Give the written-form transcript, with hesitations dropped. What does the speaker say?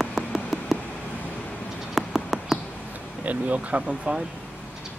And real carbon fiber.